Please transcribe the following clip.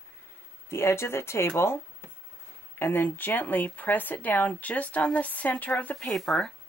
the edge of the table and then gently press it down just on the center of the paper.